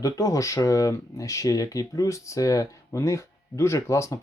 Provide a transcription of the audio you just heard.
До того ж, ще який плюс, це у них дуже класно.